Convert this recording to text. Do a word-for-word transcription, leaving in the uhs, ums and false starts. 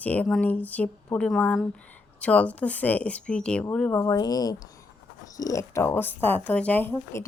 যে মানে যে পরিমাণ চলতেছে স্পিডে, ওরে বাবা রে, কি একটা অবস্থা। তো যাই হোক, এটা।